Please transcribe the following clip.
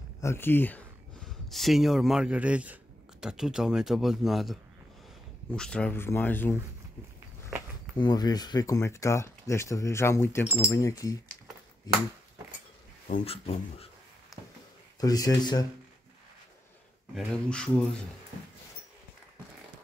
Aqui, Senhor Margaret, que está totalmente abandonado. Mostrar-vos mais uma vez, ver como é que está. Desta vez, já há muito tempo não venho aqui. E vamos que vamos. Com licença. Era luxuoso.